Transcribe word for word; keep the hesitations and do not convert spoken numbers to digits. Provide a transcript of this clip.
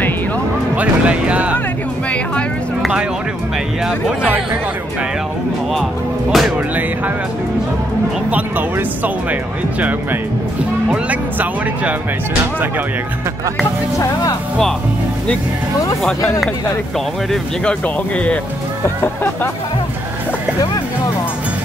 味咯。我條脷啊！你條味 high resolution。唔係我條眉啊！唔好再傾我條眉啦，好唔好啊？我條脷 high resolution，我分到啲酥味同啲醬味，我拎走嗰啲醬味，算啦，唔使夠影。食腸啊！哇！呢好多哇！睇睇睇你講嗰啲唔應該講嘅嘢。有咩唔應該講啊？